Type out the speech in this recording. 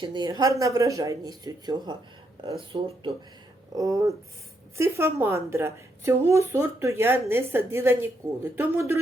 Гарна врожайність у цього сорту. Цифамандра. Цього сорту я не садила ніколи. Тому, друзі,